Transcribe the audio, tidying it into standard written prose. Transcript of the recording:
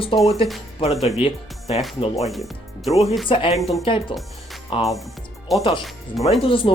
Використовувати передові технології. Другий — це Arrington Capital. Отож, з моменту заснування.